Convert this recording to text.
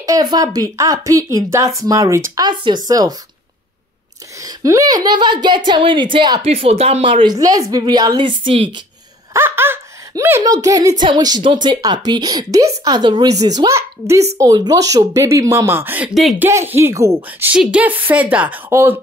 Ever be happy in that marriage? Ask yourself. May never get time when e take happy for that marriage. Let's be realistic. May no get any time when she don't take happy. These are the reasons why this Olosho baby mama, they get ego, she get feather on.